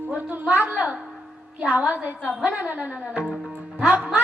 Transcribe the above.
वरतून मारलं की आवाज यायचा भन न न न न. थाप.